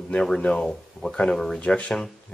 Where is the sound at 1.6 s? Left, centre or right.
Left.